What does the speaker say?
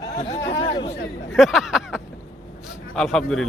আলহামদুলিল্লাহ।